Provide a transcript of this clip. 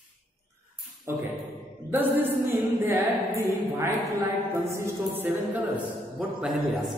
Okay. Does this mean that the white light consists of seven colors? What Paheli asked.